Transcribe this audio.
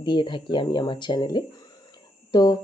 দিয়ে থাকি আমি আমার চ্যানেলে। তো।